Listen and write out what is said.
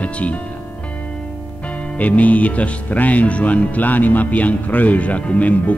Cita. E mi it strenzo ant l'ànima pì ancreusa come un.